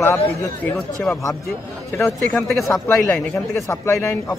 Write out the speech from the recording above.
Club এগোচ্ছে বা ভাবছে, সেটা হচ্ছে এখান থেকে সাপ্লাই লাইন, এখান থেকে সাপ্লাই লাইন।